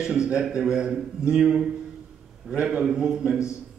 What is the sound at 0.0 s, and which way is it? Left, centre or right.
A man's voice, centre.